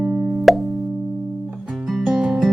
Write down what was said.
(no speech)